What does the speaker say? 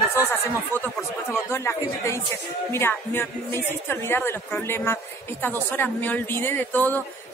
Nosotros hacemos fotos, por supuesto, con toda la gente te dice, mira, me hiciste olvidar de los problemas, estas 2 horas me olvidé de todo.